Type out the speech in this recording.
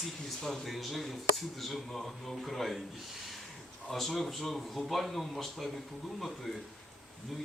Всіх містах, де я жив, я всюди жив на окраїні. А що якщо в глобальному масштабі подумати, ну.